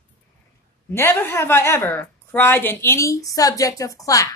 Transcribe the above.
Never have I ever cried in any subject of class.